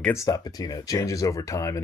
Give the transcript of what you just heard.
Gets that patina. It changes over time and